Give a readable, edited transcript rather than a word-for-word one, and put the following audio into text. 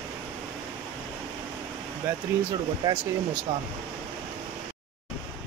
बेहतरीन से दुपट्टा है इसका ये मुस्कान।